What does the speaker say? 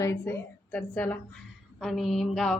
तर चला आणि गावा.